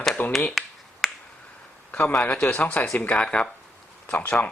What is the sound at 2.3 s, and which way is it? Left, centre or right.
Speech, left.